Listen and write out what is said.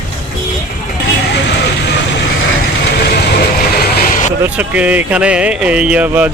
তো দর্শক, এখানে এই।